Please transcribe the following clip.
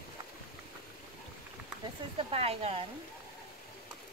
This is the baigan.